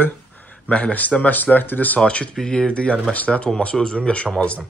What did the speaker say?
Məhəlləsi də məsləhətlidir, sakit bir yerdir. Yəni məsləhət olmasa özüm yaşamazdım.